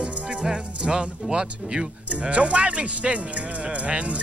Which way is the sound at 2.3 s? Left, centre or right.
Right.